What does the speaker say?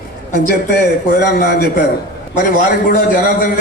అని చెప్తే పోయిరన్నా అని చెప్పారు. మరి వారికి కూడా జనార్దన్.